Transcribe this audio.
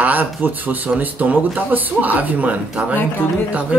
Ah, putz, se fosse só no estômago, tava suave, mano. Tava em tudo, tava em